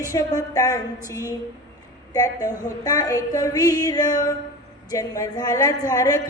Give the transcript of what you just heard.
देशभक्तांची. त्यात होता एक वीर, जन्म झाला झारखंड.